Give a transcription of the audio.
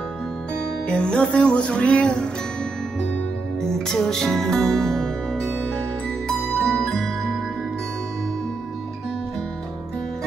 And nothing was real until she knew.